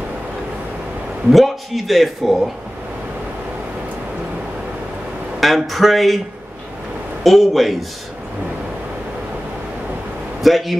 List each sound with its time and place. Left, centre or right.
1.3 s speech: centre
5.4 s speech: centre
7.2 s speech: centre
10.4 s speech: centre